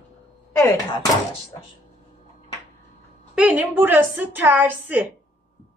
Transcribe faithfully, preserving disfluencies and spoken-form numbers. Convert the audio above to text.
Evet arkadaşlar. Benim burası tersi.